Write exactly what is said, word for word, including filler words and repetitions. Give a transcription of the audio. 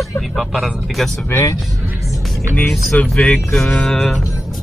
Di Papar ada tiga survey. Ini survey ke.